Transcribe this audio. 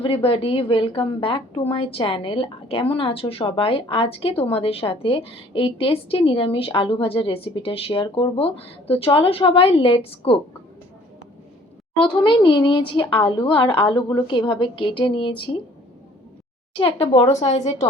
Everybody, welcome back to my channel. কেমন আছো সবাই? আজকে তোমাদের সাথে এই টেস্টি নিরামিষ আলু ভাজার রেসিপিটা শেয়ার করব। তো চলো সবাই, let's cook. প্রথমেই নিয়ে নিয়েছি আলু, আর আলুগুলোকে এভাবে কেটে নিয়েছি। একটা বড় সাইজের।